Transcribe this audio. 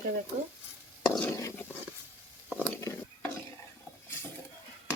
ಬೇಕು.